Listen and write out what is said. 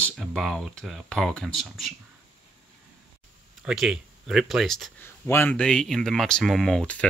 About power consumption. Okay, replaced. One day in the maximum mode first.